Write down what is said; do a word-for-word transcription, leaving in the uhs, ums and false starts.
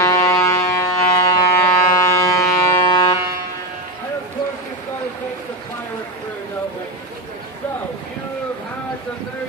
And of course, we've got to thank the pirate crew, don't we? So, you've had the very